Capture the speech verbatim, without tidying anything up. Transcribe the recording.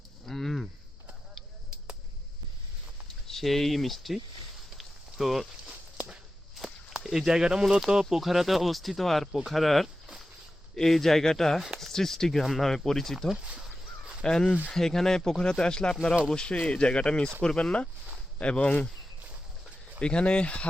উম, সেই মিষ্টি। তো এই জায়গাটা মূলত পোখারাতে অবস্থিত, আর পোখারার এই জায়গাটা সৃষ্টিগ্রাম নামে পরিচিত। অ্যান্ড এখানে পোখরাতে আসলে আপনারা অবশ্যই এই জায়গাটা মিস করবেন না। এবং এখানে।